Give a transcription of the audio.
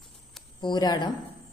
Pooradam.